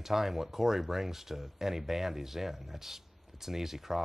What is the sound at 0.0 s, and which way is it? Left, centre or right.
Speech, centre.